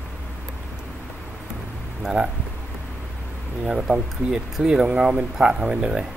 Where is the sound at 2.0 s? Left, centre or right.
Centre.